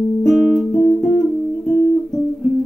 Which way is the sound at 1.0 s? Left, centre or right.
Centre.